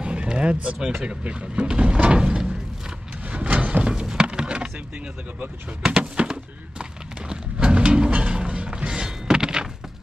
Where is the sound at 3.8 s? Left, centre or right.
Right.